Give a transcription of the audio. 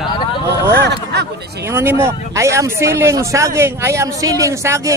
Oo. Ingon nimo, "I am selling saging, I am selling saging."